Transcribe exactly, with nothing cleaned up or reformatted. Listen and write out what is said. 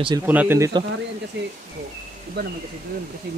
Yung cellphone natin dito. Sa kaharian kasi, bro, iba naman kasi doon. Kasi.